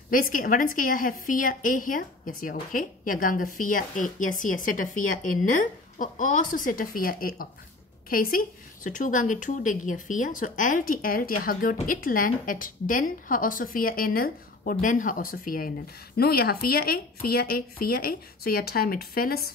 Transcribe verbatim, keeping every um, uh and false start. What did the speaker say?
Hvad skal, hvordan skal jeg have fire A her? Jeg siger okay. Jeg ganger fire A. Jeg siger sætter fire A ned, og også sætter fire A op. Kan I se? Så to gange to, det giver fire. Så alt i alt, jeg har gjort et eller andet, at den har også fire A ned, og den har også fire A ned. Nu jeg har fire A, fire A, fire A, så jeg tager mit fælles.